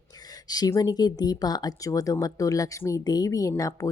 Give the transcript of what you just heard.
ಶಿವನಿಗೆ ದೀಪ ಹಚ್ಚುವುದು ಮತ್ತು ಲಕ್ಷ್ಮೀ ದೇವಿಯನ್ನು.